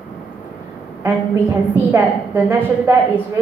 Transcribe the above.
And we can see that the national debt is